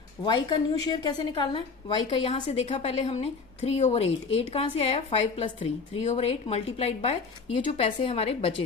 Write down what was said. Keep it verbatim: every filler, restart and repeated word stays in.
Y का new share कैसे निकालना है? वाई का यहां से देखा पहले हमने three over eight, eight कहां से आया? Five plus three, three over eight multiplied by ये जो पैसे हमारे बचे।